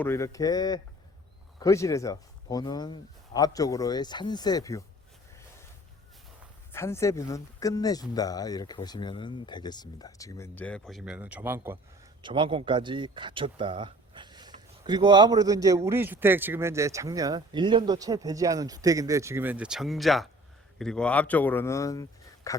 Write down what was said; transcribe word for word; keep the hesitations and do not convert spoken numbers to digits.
이렇게 거실에서 보는 앞쪽으로의 산세 view. 산세 view는 끝내준다, 이렇게 보시면 되겠습니다. 지금 현재 보시면은 조망권, 조망권까지 갖췄다. 그리고 아무래도 이제 우리 주택 지금 현재 작년 일 년도 채 되지 않은 주택인데 지금 현재 정자, 그리고 앞쪽으로는 각